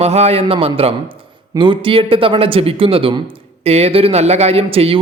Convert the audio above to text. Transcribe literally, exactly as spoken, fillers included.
നമഃ എന്ന മന്ത്രം നൂറ്റിയെട്ട് തവണ ജപിക്കുന്നതും ഏതൊരു നല്ല കാര്യം ചെയ്യു.